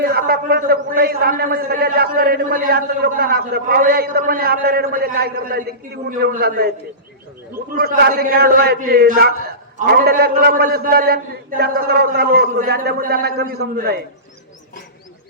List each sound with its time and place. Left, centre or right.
0.0 s a man's voice: right